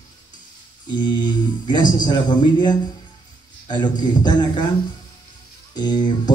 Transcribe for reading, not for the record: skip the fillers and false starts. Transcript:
Y gracias a la familia, a los que están acá.